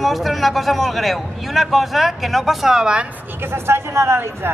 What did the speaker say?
Mostren una cosa molt greu i una cosa que no passava abans i que s'està generalitzant.